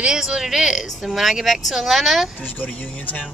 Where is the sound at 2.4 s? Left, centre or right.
Left.